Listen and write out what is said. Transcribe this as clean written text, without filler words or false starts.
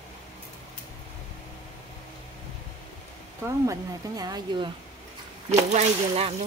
Có mình là cả nhà ơi, vừa quay vừa làm luôn.